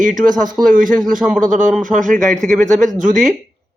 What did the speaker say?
ইউটিউবে সার্চ করলে ওই সম্পূর্ণ তোমরা সরাসরি গাইড থেকে পেয়ে যাবে। যদি